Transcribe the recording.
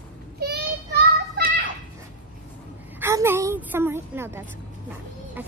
3, 4, 5. I made some. No, that's not.